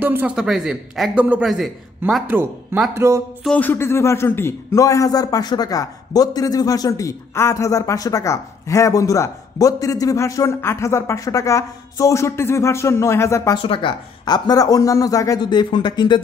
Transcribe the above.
একদম সস্তা প্রাইসে, একদম লো প্রাইসে, মাত্র মাত্র 64 জিবি ভার্সনটি 9500 টাকা, 32 জিবি ভার্সনটি 8500 টাকা। হ্যাঁ বন্ধুরা, 32 জিবি ভার্সন 8500 টাকা, 64 জিবি ভার্সন 9500 টাকা। আপনারা অন্যান্য জায়গায় যদি এই ফোনটা কিনতে